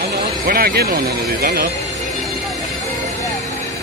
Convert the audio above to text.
We're not getting on none of these, I know.